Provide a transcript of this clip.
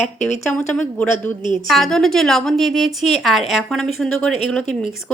1 table চামচ আমি গুঁড়া দুধ নিয়েছি, স্বাদ অনুযায়ী লবণ দিয়ে দিয়েছি। আর এখন আমি সুন্দর করে এগুলোকে মিক্স।